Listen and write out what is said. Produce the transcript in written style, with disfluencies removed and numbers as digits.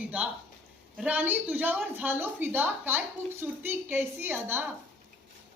फिदा, राणी तुझ्यावर झालो फिदा, काय खूबसूरती कैसी अदा.